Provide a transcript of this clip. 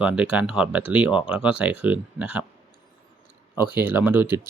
ก่อนโดยการถอดแบตเตอรี่ออกแล้วก็ใส่คืนนะครับ โอเค เรามาดูจุด